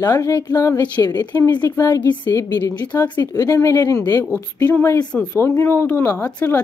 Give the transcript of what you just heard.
Reklam ve çevre temizlik vergisi birinci taksit ödemelerinde 31 Mayıs'ın son gün olduğunu hatırlat.